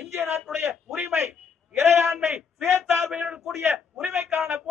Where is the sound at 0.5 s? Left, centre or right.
Right.